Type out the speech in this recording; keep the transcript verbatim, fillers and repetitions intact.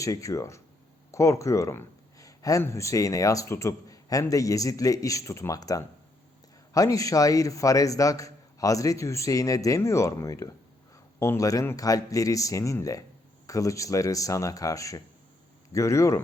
Çekiyor. Korkuyorum. Hem Hüseyin'e yas tutup hem de Yezid'le iş tutmaktan. Hani şair Farezdak Hazreti Hüseyin'e demiyor muydu? Onların kalpleri seninle, kılıçları sana karşı. Görüyorum.